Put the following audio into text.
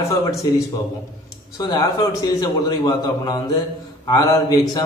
Alphabet series பார்ப்போம். So இந்த alphabet சீரிஸை பொறுத்த வரைக்கும் பார்த்தோம் அப்படின்னா வந்து ஆர்ஆர்பி எக்ஸாம்.